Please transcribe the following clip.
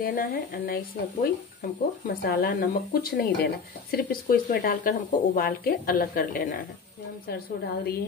देना है और न इसमें कोई हमको मसाला नमक कुछ नहीं देना, सिर्फ इसको इसमें डालकर हमको उबाल के अलग कर लेना है। इसमें हम सरसों डाल दिए।